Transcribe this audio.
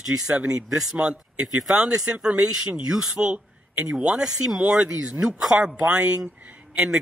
G70 this month. If you found this information useful and you want to see more of these new car buying and